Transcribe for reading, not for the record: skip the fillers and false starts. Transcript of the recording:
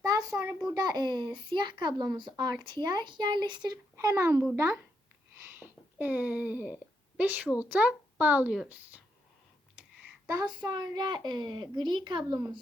Daha sonra burada siyah kablomuzu artıya yerleştirip hemen buradan 5 volta bağlıyoruz. Daha sonra gri kablomuzu